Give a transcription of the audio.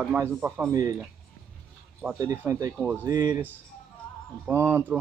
Mais um pra família. Bater de frente aí com o Osiris, com o Pantro.